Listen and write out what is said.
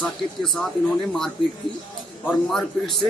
साकिब के साथ इन्होंने मारपीट की और मारपीट से।